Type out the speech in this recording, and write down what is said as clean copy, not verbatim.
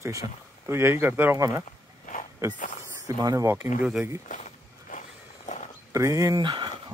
Station. तो यही करता रहूँगा मैं, इस बहाने वॉकिंग भी हो जाएगी। ट्रेन।